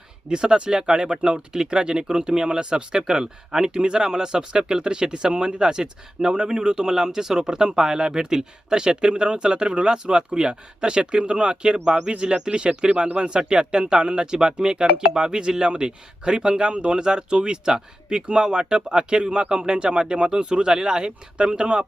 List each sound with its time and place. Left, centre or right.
0.3 s speech: right